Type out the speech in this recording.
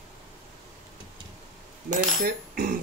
मैं इसे।